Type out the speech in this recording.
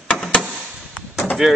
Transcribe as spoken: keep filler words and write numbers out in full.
Very